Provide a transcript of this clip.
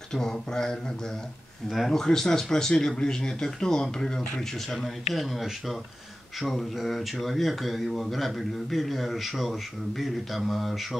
Кто, правильно, да. Да. Ну, Христа спросили, ближний это кто? Он привел притчу самаритянина, что шел человек, его грабили, убили, шел, били, там, шел.